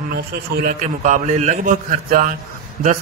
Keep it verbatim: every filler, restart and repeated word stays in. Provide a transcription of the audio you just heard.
नौ सौ सोलह के मुकाबले लगभग खर्चा दस।